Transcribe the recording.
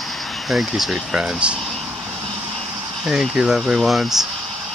Thank you, sweet friends. Thank you, lovely ones.